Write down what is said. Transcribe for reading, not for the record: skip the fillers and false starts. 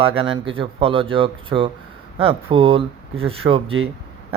বাগানেন, কিছু ফলজ, কিছু ফুল, কিছু সবজি।